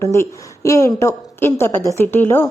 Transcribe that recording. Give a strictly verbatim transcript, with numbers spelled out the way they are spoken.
ఏంటో ఇంత పెద్ద సిటీలో.